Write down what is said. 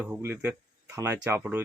হুগলিতে থানায় চাপ রয়েছে।